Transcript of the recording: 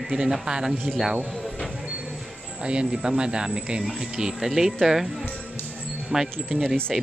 Nila na parang hilaw. Ayan, di ba madami kayong makikita. Later, makikita nyo rin sa